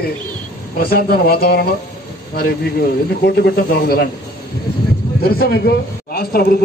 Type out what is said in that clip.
ప్రశాంతమైన వాతావరణం. మరి మీకు ఎన్ని కోట్లు పెట్టినా దొరకదు ఎలాంటి తెలుసా మీకు? రాష్ట్ర అభివృద్ధి.